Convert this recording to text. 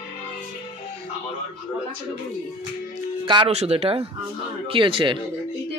কার ওষুধ এটা? কি হয়েছে?